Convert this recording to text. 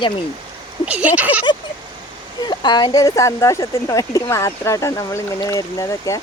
മീൻ അവന്റെ ഒരു സന്തോഷത്തിന് വേണ്ടി മാത്രമായിട്ടാണ് നമ്മളിങ്ങനെ വരുന്നതൊക്കെ.